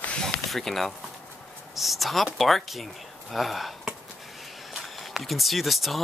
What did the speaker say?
Freaking hell. Stop barking. You can see the star.